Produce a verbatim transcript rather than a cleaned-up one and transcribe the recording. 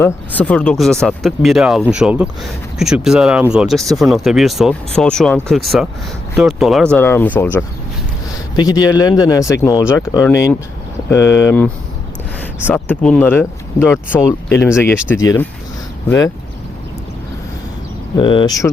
sıfır nokta dokuza sattık. bire almış olduk. Küçük bir zararımız olacak. sıfır nokta bir sol. Sol şu an kırk sa dört dolar zararımız olacak. Peki diğerlerini denersek ne olacak? Örneğin e, sattık bunları. dört sol elimize geçti diyelim. Ve e, şurada